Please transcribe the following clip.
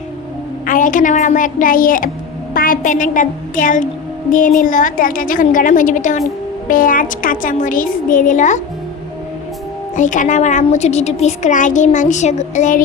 আর এখানে আমার আম্মু একটা পাইপেন একটা তেল দিয়ে নিল। তেলটা যখন গরম হয়ে যাবে তখন পেঁয়াজ কাঁচামরিচ দিয়ে দিল। এখানে আমার আম্মু ছোটো ছোটো পিস করে আগেই মাংস।